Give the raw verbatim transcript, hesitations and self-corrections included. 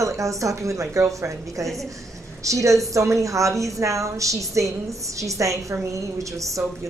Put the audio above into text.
Like I was talking with my girlfriend because she does so many hobbies now. She sings. She sang for me, which was so beautiful.